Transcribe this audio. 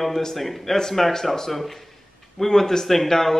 On this thing. That's maxed out, so we want this thing down a